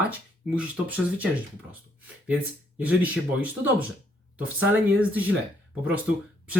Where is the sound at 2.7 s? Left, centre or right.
Centre.